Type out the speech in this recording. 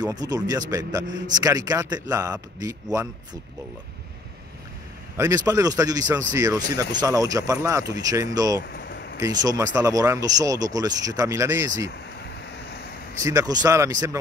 OneFootball vi aspetta, scaricate la app di OneFootball. Alle mie spalle lo stadio di San Siro, il sindaco Sala oggi ha parlato dicendo che insomma sta lavorando sodo con le società milanesi. Sindaco Sala, mi sembra